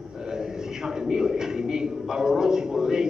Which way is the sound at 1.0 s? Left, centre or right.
Centre.